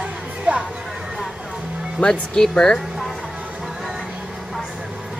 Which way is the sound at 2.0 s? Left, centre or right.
Centre.